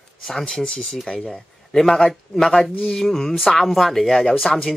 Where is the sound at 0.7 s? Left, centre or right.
Left.